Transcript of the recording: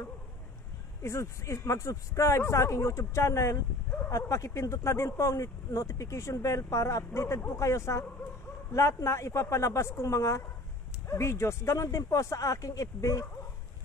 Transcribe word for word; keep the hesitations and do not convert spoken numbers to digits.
Mag-subscribe sa aking YouTube channel at pakipindot na din po ang notification bell para updated po kayo sa lahat na ipapalabas kong mga videos. Ganon din po sa aking F B.